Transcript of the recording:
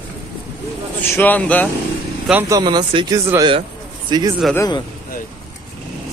Şu anda tam tamına 8 liraya, 8 lira değil mi? Evet.